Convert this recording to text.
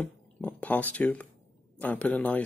Well, PassTube. I put a nice